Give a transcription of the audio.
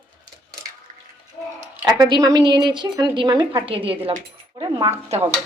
একটা ডিম আমি নিয়ে নিয়েছি, এখানে ডিম আমি ফাটিয়ে দিয়ে দিলাম। করে মাখতে হবে।